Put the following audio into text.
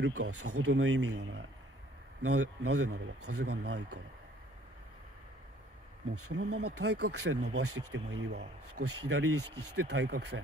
るかさほどの意味がない。なぜならば風がないから。もうそのまま対角線伸ばしてきてもいいわ。少し左意識して対角線。